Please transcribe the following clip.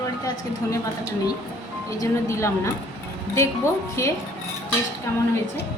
বাড়িতে আজকে ধনে পাতাটা নেই, এই জন্য দিলাম না। দেখবো খেয়ে টেস্ট কেমন হয়েছে।